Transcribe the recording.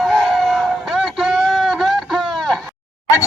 ಬೇಕೇ ಬೇಕು.